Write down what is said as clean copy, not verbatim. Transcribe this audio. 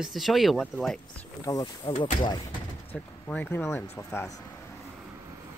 Just to show you what the lights are gonna look like. So when I clean my lens real fast.